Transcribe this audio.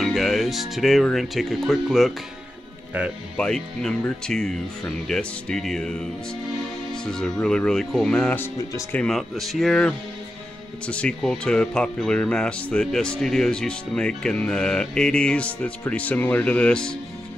Guys, today we're going to take a quick look at Bite number 2 from Death Studios. This is a really, really cool mask that just came out this year. It's a sequel to a popular mask that Death Studios used to make in the 80s that's pretty similar to this.